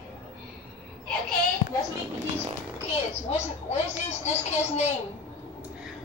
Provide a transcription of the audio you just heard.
Okay, let's meet these kids. What's this kid's name?